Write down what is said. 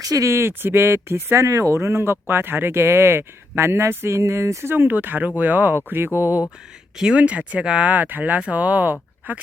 확실히 집의 뒷산을 오르는 것과 다르게 만날 수 있는 수종도 다르고요. 그리고 기운 자체가 달라서.